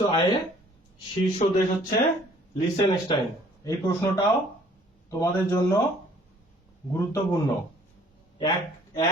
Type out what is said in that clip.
আয়ে শীর্ষ দেশ হচ্ছে লিচেনস্টাইন। এই প্রশ্নটাও তোমাদের জন্য গুরুত্বপূর্ণ। এক।